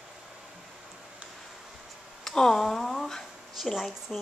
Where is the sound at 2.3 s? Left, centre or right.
Centre.